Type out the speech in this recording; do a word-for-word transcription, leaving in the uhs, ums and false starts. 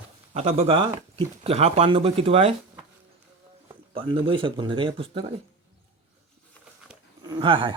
आता बघा की हा पान नंबर कितवा आहे? पान नंबर छप्पन्न का या पुस्तकात? हा हाय.